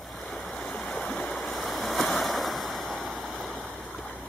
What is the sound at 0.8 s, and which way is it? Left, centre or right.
Stream, centre.